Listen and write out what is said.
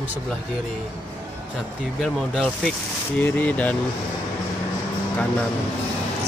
Sebelah kiri. Safety belt model fix kiri dan kanan.